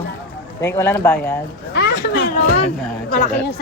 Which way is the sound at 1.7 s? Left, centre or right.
Left.